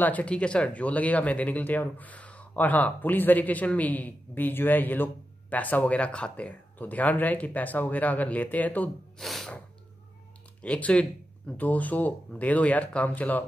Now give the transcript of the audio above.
अच्छा ठीक है सर, जो लगेगा मैं देने के लिए तैयार हूँ। और हाँ, पुलिस वेरिफिकेशन में भी जो है ये लोग पैसा वगैरह खाते हैं, तो ध्यान रहे कि पैसा वगैरह अगर लेते हैं तो 100-200 दे दो यार, काम चला।